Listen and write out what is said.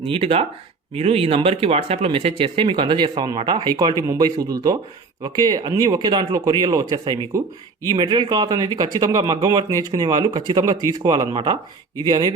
నీట్గా మీరు ఈ నంబర్కి వాట్సాప్లో మెసేజ్ చేస్తే మీకు అందజేస్తాం అనమాట. హై క్వాలిటీ ముంబై సూదులతో అన్నీ ఒకే దాంట్లో కొరియర్లో వచ్చేస్తాయి మీకు. ఈ మెటీరియల్ క్లాత్ అనేది ఖచ్చితంగా మగ్గం వర్క్ నేర్చుకునే వాళ్ళు ఖచ్చితంగా తీసుకోవాలన్నమాట. ఇది అనేది.